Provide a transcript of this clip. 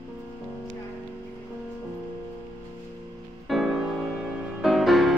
(no speech)